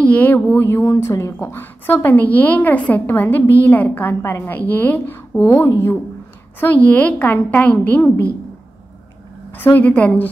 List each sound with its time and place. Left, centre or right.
0.0 s a woman's voice: centre
4.1 s a woman's voice: left
9.6 s a woman's voice: left